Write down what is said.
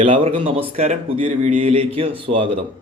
എല്ലാവർക്കും നമസ്കാരം. പുതിയൊരു വീഡിയോയിലേക്ക് സ്വാഗതം.